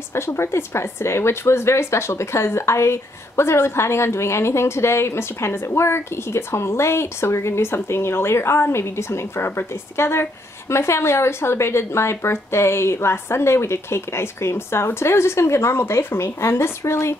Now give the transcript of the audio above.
Special birthday surprise today, which was very special because I wasn't really planning on doing anything today. Mr. Panda's at work, he gets home late, so we were gonna do something, you know, later on, maybe do something for our birthdays together. My family already celebrated my birthday last Sunday. We did cake and ice cream, so today was just gonna be a normal day for me, and this really